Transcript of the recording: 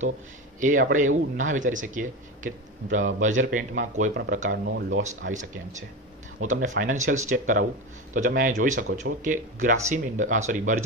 તો એ આપણે એવું ના વિચારી શકીએ કે બર્જર પેઇન્ટમાં કોઈ પણ પ્રકારનો લોસ આવી શકે એમ છે. હું તમને ફાઇનાન્શિયલ્સ ચેક કરાવું તો તમે અહીં જોઈ શકો છો કે ગ્રાસિમ, સોરી, બર્જર.